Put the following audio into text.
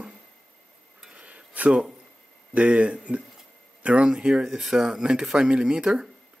So the around here is 95 millimeter.